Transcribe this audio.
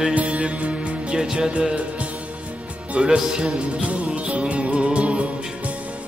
Değilim gecede ölesim tutmuş.